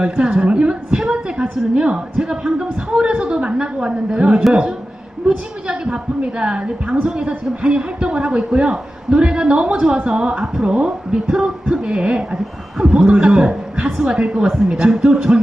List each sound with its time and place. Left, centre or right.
0.0 s a woman's voice: centre
5.2 s a woman's voice: centre